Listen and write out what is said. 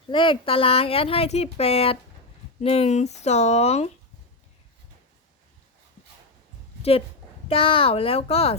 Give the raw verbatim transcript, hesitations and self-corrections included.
เลขตารางแอดให้ที่แปด หนึ่ง สอง เจ็ด เก้าแล้วก็